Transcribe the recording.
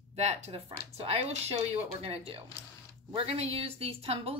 That to the front. So I will show you what we're gonna do. We're gonna use these tumbled